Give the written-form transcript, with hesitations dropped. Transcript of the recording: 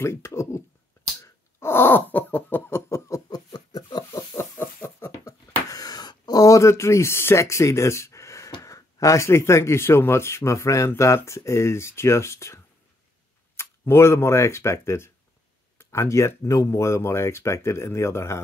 Bleakpool. Oh, auditory sexiness. Ashley, thank you so much, my friend. That is just more than what I expected, and yet no more than what I expected in the other hand.